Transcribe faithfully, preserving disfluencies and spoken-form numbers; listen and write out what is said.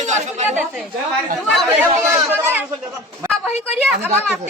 বহি করিয়া আমার।